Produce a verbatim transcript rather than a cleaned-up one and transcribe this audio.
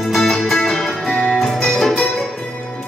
(no speech)